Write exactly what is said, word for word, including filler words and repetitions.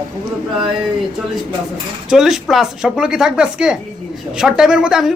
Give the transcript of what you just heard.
কবুতর প্রায় চল্লিশ প্লাস আছে। চল্লিশ প্লাস। সবগুলো কি থাকবে আজকে? জি জি ইনশাআল্লাহ। শর্ট টাইমের মধ্যে আমি।